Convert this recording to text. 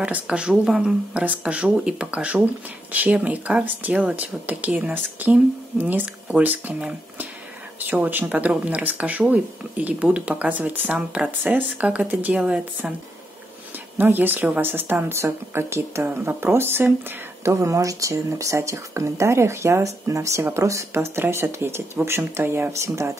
Расскажу вам, расскажу и покажу, чем и как сделать вот такие носки не скользкими. Все очень подробно расскажу и буду показывать сам процесс, как это делается. Но если у вас останутся какие-то вопросы, то вы можете написать их в комментариях. Я на все вопросы постараюсь ответить. В общем-то, я всегда